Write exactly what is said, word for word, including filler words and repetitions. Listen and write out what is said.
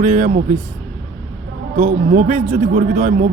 মফিজ। তো মফিজ যদি গর্বিত হয়।